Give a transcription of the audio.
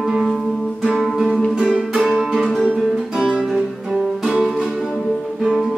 (no speech)